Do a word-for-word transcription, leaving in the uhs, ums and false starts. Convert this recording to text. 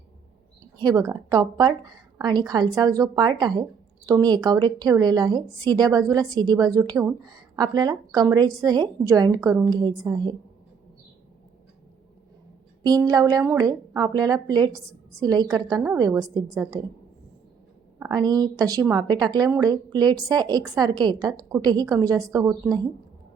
हे बघा, top part आणि खालचा जो पार्ट आहे तो मी एकावर एक ठेवलेला आहे. सीध्या बाजूला सीधी बाजू ठेवून आपल्याला कमरेचं हे जॉईंट करून घ्यायचं आहे. पिन लावल्यामुळे आपल्याला प्लेट्स सिलाई करताना व्यवस्थित जाते आणि तशी मापे टाकल्यामुळे प्लेट्स ह्या एकसारख्या येतात, कुठेही कमी जास्त होत नाही.